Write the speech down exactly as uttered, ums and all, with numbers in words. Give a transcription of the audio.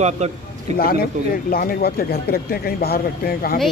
तो आपका लाने लाने के बाद क्या घर पे रखते हैं, कहीं बाहर रखते हैं, कहाँ?